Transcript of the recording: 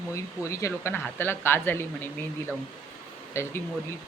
पोरीच्या लोकांना हाताला काज आली म्हणे मेहंदी लावून. त्यासाठी मोरी.